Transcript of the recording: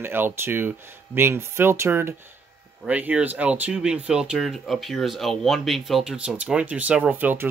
L2 being filtered. Right here is L2 being filtered. Up here is L1 being filtered. So it's going through several filters.